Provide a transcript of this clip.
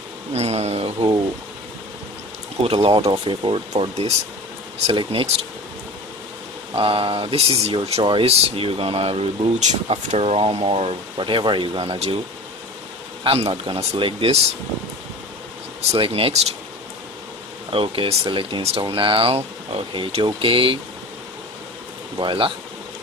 who put a lot of effort for this. Select next. This is your choice. You're gonna reboot after ROM or whatever you're gonna do. I'm not gonna select this. Select next. Okay, select install now. Okay, hit OK. Voila.